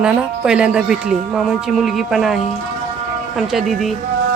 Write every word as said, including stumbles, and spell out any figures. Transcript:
ना पहिल्यांदा भेटली. मामांची मुलगी पण आहे आमच्या दीदी.